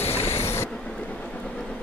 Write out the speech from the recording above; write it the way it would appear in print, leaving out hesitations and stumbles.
(no speech)